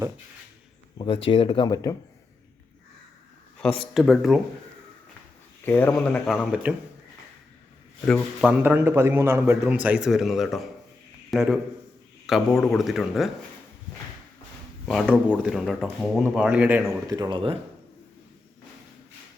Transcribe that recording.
നമുക്ക് ചെയ്തെടുക്കാൻ പറ്റും. ഫസ്റ്റ് ബെഡ്റൂം കയറുമ്പം തന്നെ കാണാൻ പറ്റും. ഒരു 12-13 ബെഡ്റൂം സൈസ് വരുന്നത് കേട്ടോ. പിന്നെ ഒരു കബോർഡ് കൊടുത്തിട്ടുണ്ട്, വാർഡ്രോബ് കൊടുത്തിട്ടുണ്ട് കേട്ടോ. 3 പാളിയുടെയാണ് കൊടുത്തിട്ടുള്ളത്.